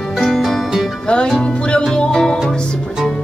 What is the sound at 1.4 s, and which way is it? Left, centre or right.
Music, left.